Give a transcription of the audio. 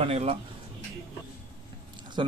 பண்ணிடலாம். ஸோ.